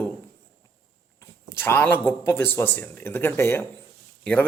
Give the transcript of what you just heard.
చాలా గొప్ప విశ్వాసి అండి. ఎందుకంటే 20